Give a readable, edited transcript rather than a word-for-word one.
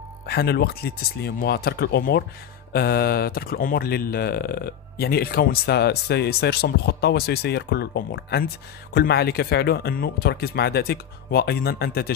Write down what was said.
حان الوقت للتسليم وترك الأمور، ترك الأمور يعني الكون سيرسم الخطة وسيسير كل الأمور. أنت كل ما عليك فعله أنه تركز مع ذاتك، وأيضا أن.